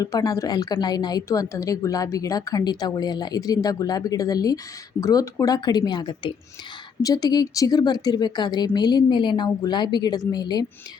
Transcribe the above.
ಸ್ವಲ್ಪನಾದರೂ alkaline ಆಯಿತು ಅಂತಂದರೆ ಗುಲಾಬಿ ಗಿಡ ಖಂಡಿತ ಉಳಿಯಲ್ಲ. ಇದರಿಂದ ಗುಲಾಬಿ ಗಿಡದಲ್ಲಿ ಗ್ರೋತ್ ಕೂಡ ಕಡಿಮೆ ಆಗುತ್ತೆ. ಜೊತೆಗೆ ಚಿಗುರು ಬರ್ತಿರಬೇಕಾದ್ರೆ ಮೇಲಿನ ಮೇಲೆ ನಾವು ಗುಲಾಬಿ ಗಿಡದ ಮೇಲೆ.